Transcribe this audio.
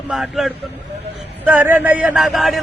మాట్లాడుకున్నా. సరేనయ్యా, నాకు ఆడి.